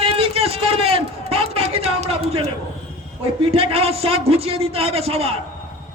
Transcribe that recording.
Case করবেন, বাদ বাকিটা আমরা বুঝে নেব। ওই পিঠে খাওয়ার শখ ঘুচিয়ে দিতে হবে সবার।